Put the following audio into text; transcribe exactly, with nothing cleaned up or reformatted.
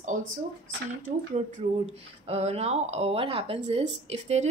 Also seen to protrude. Uh, now uh, what happens is, if there